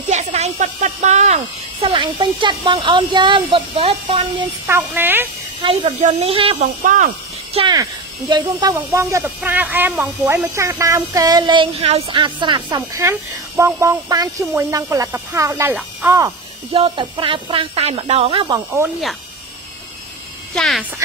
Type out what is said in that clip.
ជាក់ស្ដែងពិតពិតបងស្រឡាញ់ពេញចិត្តបងអូនយើងវឹបវើតន់មានស្តុកណាហើយរថយន្តនេះហាបងបងចានិយាយរួមទៅបងបងយកទៅប្រើអែមបងព្រួយម្ចាស់ដើមគេលេងហើយស្អាតស្រាប់សំខាន់បងបងបានជាមួយនឹងផលិតផលដែលល្អយកទៅប្រើប្រាស់តែម្ដងណាបងអូននេះចាស្